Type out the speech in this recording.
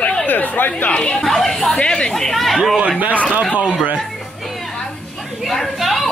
Like this, right down. 7 years. You're one messed up hombre.